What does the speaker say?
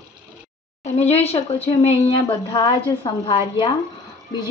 તમે જોઈ શકો છો, મેં અહીંયા બધા જ સંભારિયા બીજી